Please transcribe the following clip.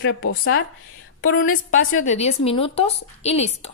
Reposar por un espacio de 10 minutos y listo.